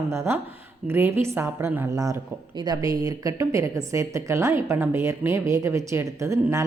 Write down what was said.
இருந்தால் தான் கிரேவி சாப்பிட நல்லாயிருக்கும். இது அப்படியே இருக்கட்டும், பிறகு சேர்த்துக்கலாம். இப்போ நம்ம ஏற்கனவே வேக வச்சு எடுத்தது.